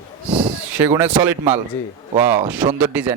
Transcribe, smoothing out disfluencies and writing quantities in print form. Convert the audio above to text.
সেগুনের solid মাল। জি। Wow, সুন্দর design.